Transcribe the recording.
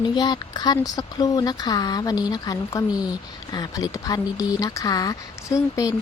อนุญาตขั้นสักครู่นะคะ วันนี้นะคะนุกก็มี ผลิตภัณฑ์ดีๆนะคะ ซึ่งเป็น